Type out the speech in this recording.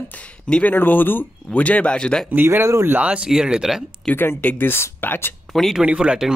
ನೀವೇ ನೋಡಬಹುದು, ವಿಜಯ್ ಬ್ಯಾಚ್ ಇದೆ. ನೀವೇನಾದರೂ ಲಾಸ್ಟ್ ಇಯರ್ ಇದ್ದರೆ you can take this batch. 2024 attend.